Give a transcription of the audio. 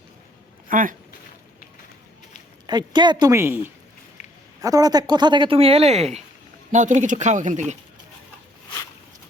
হ্যাঁ, এই কে তুমি? এত রাতে কোথা থেকে তুমি এলে? না, তুমি কিছু খাও এখান থেকে।